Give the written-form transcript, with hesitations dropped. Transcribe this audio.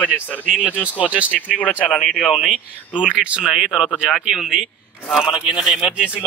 చేస్తారు. దీనిలో చూసుకోవచ్చు, స్టెప్ని కూడా చాలా నీట్ గా ఉన్నాయి, టూల్ కిట్స్ ఉన్నాయి, తర్వాత జాకీ ఉంది. మనకి ఏంటంటే ఎమర్జెన్సీలో.